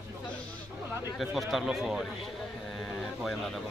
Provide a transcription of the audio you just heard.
per portarlo fuori. Poi è andata come